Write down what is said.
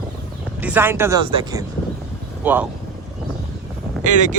ডিজাইনটা জাস্ট দেখেন, ওয়াও। এর কি।